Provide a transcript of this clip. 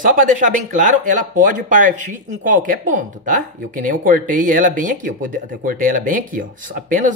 Só para deixar bem claro, ela pode partir em qualquer ponto, tá? Eu que nem eu cortei ela bem aqui, eu cortei ela bem aqui, ó. Apenas